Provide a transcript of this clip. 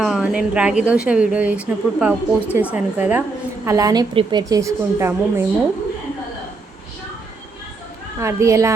నేను రాగి దోశ వీడియో చేసినప్పుడు పోస్ట్ చేశాను కదా, అలానే ప్రిపేర్ చేసుకుంటాము మేము. అది ఎలా.